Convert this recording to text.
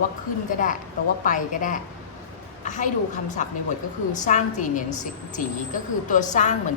ว่าขึ้นก็ได้ แปลว่าไปก็ได้ ให้ดูคำศัพท์ใน Word ก็คือ 上几年级 ก็คือตัวสร้างเหมือน